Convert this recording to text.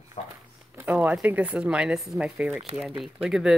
Socks. Oh, I think this is mine. This is my favorite candy. Look at this.